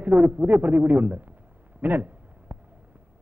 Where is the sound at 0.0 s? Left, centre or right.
Right.